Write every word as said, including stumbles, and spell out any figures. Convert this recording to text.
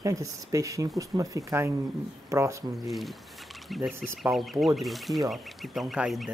Gente, esses peixinhos costumam ficar em, próximo de, desses pau podres aqui, ó, que estão caídos.